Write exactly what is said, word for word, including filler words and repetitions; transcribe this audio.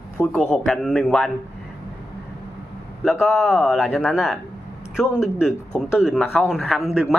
พูดโกหกกันหนึ่งวัน แล้วก็หลังจากนั้นอ่ะ ช่วงดึกๆ ผมตื่นมาเข้าห้องน้ำดึกมาก